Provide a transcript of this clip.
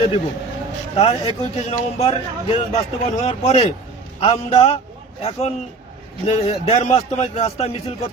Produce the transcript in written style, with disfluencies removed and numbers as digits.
দিব। তার 21 November gazette বাস্তবায়ন হওয়ার পরে আমরা এখন 1.5 মাস তোমার রাস্তায় মিছিল করতে।